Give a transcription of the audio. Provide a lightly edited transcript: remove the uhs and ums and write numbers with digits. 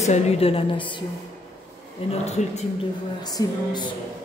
Salut de la nation est notre ultime devoir. Silence.